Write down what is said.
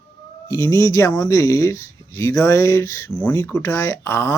ইনি যে আমাদের হৃদয়ের মণিকোঠায়।